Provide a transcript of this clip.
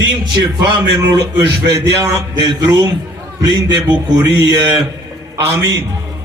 Timp ce famenul își vedea de drum plin de bucurie. Amin.